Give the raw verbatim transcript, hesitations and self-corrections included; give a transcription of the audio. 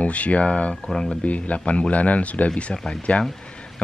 Usia kurang lebih delapan bulanan sudah bisa pajang.